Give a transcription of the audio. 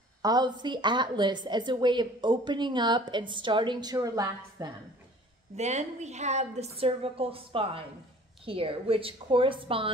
Of the atlas as a way of opening up and starting to relax them. Then we have the cervical spine here, which corresponds.